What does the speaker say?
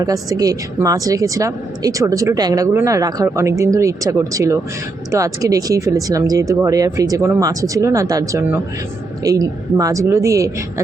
কাছ থেকে মাছ রেখেছিলাম। এই ছোটো ছোটো ট্যাংরাগুলো না রাখার অনেক দিন ধরে ইচ্ছা করছিল, তো আজকে রেখেই ফেলেছিলাম, যেহেতু ঘরে আর ফ্রিজে কোনো মাছও ছিল না, তার জন্য। এই মাছগুলো দিয়ে।